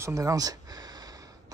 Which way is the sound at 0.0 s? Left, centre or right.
Centre.